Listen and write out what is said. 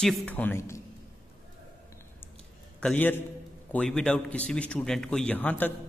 Shift होने की। Clear? कोई भी डाउट किसी भी स्टूडेंट को यहां तक?